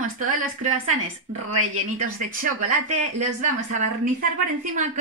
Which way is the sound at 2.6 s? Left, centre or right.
Right.